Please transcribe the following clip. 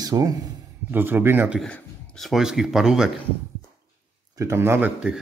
Do zrobienia tych swojskich parówek, czy tam nawet tych.